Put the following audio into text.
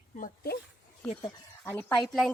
मग ते येतं. आणि पाईपलाईन.